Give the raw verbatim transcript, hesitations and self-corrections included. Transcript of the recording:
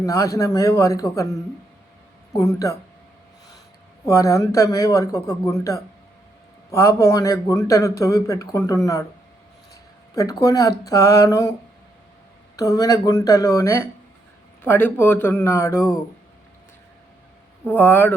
నాశనమే వారికి ఒక గుంట, వారి అంతమే వారికి ఒక గుంట. పాపం అనే గుంటను తవ్వి పెట్టుకుంటున్నాడు. పెట్టుకొని తాను తవ్విన గుంటలోనే పడిపోతున్నాడు వాడు.